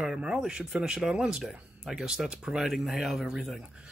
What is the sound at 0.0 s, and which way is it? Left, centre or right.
Speech, centre.